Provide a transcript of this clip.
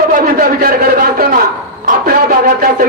बाबींचा विचार करत असताना आपल्या भागातल्या.